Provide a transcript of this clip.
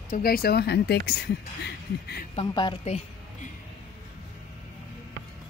So guys, oh, antics. Pang parte.